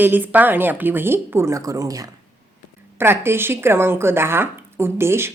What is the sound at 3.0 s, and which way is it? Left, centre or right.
A woman's voice, right.